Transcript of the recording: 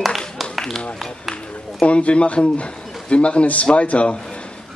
Und wir machen es weiter.